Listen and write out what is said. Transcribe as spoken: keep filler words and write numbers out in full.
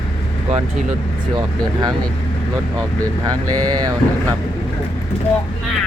ก่อนที่รถสิออกเดินทางนี่รถออกเดินทางแล้วนะครับ ออกหน้า